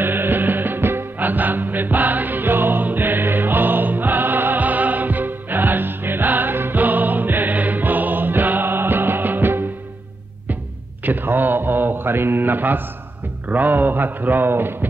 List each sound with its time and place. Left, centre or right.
0.0 s music: right
11.1 s mantra: right
13.5 s a man's voice: right